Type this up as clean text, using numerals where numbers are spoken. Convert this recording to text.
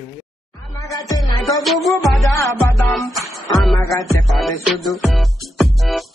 আমার কাছে নাই গো বুবু ভাজা বাদাম, আমার কাছে পাবে শুধু।